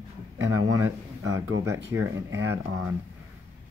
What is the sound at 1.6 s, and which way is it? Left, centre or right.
Speech, centre.